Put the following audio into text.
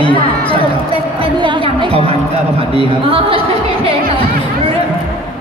ใช่ครับ เป็นอย่างไหน เผาผลาญดีครับ อ๋อโอเคค่ะรู้เรื่อง